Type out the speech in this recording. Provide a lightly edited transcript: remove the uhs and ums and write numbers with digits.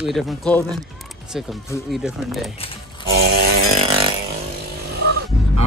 Different clothing. It's a completely different day. All